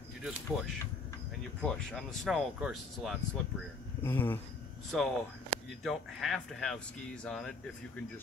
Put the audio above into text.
You just push and you push. On the snow, of course, it's a lot slipperier. Mm-hmm. So you don't have to have skis on it if you can just